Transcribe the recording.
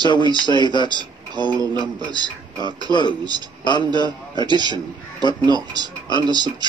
So we say that whole numbers are closed under addition, but not under subtraction.